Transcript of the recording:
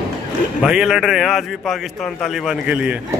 भाई ये लड़ रहे हैं आज भी पाकिस्तान तालिबान के लिए।